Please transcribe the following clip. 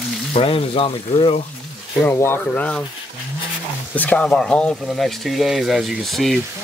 Brandon is on the grill. We're gonna walk around. This is kind of our home for the next 2 days, as you can see.